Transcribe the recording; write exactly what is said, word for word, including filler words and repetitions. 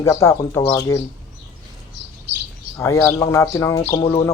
Gata kung tawagin. Hayaan lang natin ang kumulo na.